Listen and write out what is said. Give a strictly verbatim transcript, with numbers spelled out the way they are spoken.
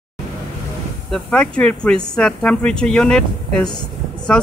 The factory preset temperature unit is